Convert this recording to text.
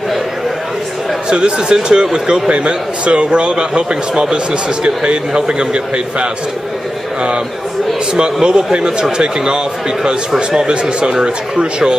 So this is Intuit with GoPayment. So we're all about helping small businesses get paid and helping them get paid fast. Mobile payments are taking off because for a small business owner, it's crucial.